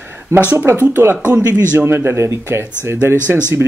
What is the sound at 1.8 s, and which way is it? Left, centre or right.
Speech, right.